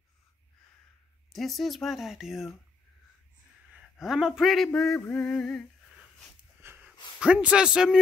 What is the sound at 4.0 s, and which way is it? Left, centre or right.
Speech, centre.